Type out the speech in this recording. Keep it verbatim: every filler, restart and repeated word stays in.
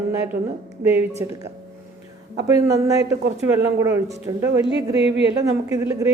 നന്നായിട്ടൊന്ന് വേവിച്ചെടുക്കാം. അപ്പോൾ ഇത് നന്നായിട്ട് കുറച്ച് വെള്ളം കൂടെ ഒഴിച്ചിട്ടുണ്ട്. വലിയ ഗ്രേവിയല്ല, നമുക്കിതിൽ ഗ്രേവി.